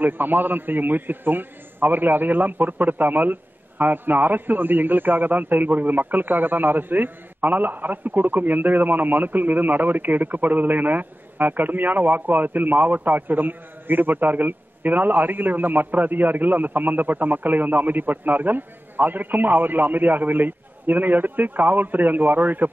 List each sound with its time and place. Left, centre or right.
0.0 s a man's voice: right